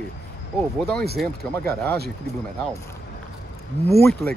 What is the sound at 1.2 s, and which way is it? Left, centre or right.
Speech, centre.